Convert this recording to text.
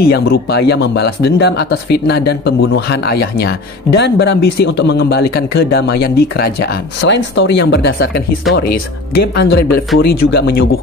Yang berupaya membalas dendam atas fitnah dan pembunuhan ayahnya, dan berambisi untuk mengembalikan kedamaian di kerajaan. Selain story yang berdasarkan historis, game Android Blade Fury juga menyuguhkan